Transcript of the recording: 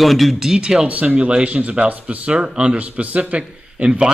Go and do detailed simulations about under specific environments.